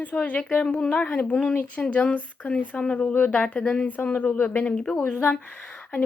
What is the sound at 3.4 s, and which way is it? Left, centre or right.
Speech, left.